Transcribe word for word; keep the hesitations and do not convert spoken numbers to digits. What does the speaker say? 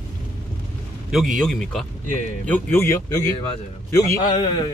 여기 여기입니까? 예. 여, 여기요? 여기? 예, 맞아요. 여기? 아, 예, 예, 예.